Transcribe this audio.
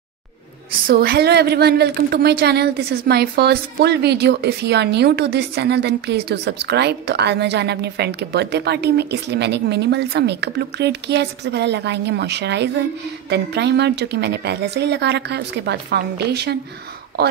So hello everyone, welcome to my channel. This is my first full video. If you are new to this channel then please do subscribe. तो आज मैं जाना अपने friend के birthday party में, इसलिए मैंने एक मिनिमल सा makeup look create किया है। सबसे पहले लगाएंगे moisturiser, then primer जो कि मैंने पहले से ही लगा रखा है, उसके बाद फाउंडेशन और